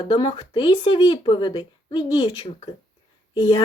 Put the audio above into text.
Домогтися відповідей від дівчинки. Я